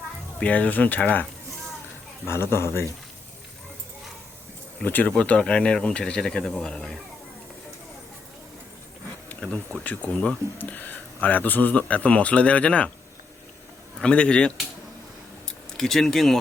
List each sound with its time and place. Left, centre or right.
0.3 s speech: left
2.2 s a man's voice: left
4.8 s speech: left
9.4 s speech: centre
10.6 s speech: left
14.0 s speech: centre
15.8 s speech: centre